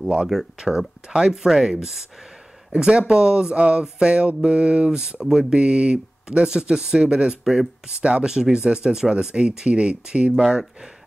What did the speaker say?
longer term time frames. Examples of failed moves would be, let's just assume it establishes resistance around this 1818 mark.